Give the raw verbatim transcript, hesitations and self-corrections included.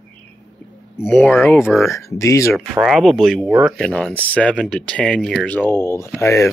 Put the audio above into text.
Moreover, these are probably working on seven to ten years old. I have